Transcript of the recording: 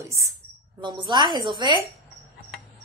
Vamos lá resolver?